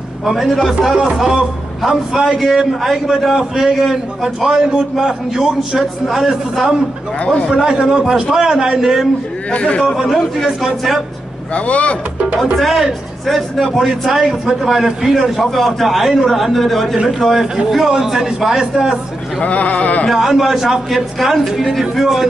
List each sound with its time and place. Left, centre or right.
0.2 s a man's voice: centre
2.3 s a man's voice: centre
9.5 s sheep: left
9.8 s a man's voice: centre
11.5 s sheep: left
12.5 s a man's voice: centre
19.4 s sheep: left
20.1 s a man's voice: centre